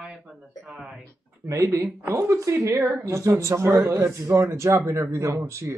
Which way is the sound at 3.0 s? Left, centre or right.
Right.